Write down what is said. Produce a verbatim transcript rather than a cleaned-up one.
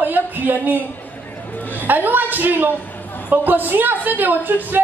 Ɔyɛ kuani. Ɛno akyiri no, ɔkɔsua sɛdeɛ wɔtwitwire.